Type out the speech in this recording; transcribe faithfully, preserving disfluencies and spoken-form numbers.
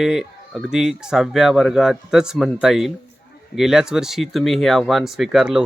अगदी सहाव्या वर्गातच म्हणता येईल. गेल्याच वर्षी तुम्ही हे आव्हान स्वीकारलं.